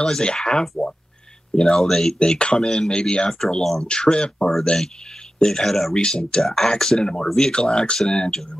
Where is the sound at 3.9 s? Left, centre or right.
Left.